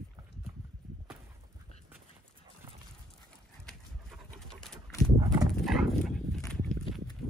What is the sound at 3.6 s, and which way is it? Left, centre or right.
Pigeon, centre.